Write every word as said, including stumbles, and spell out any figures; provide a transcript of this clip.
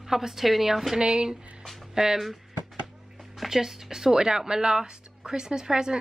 Half past two in the afternoon. Um, I've just sorted out my last Christmas present.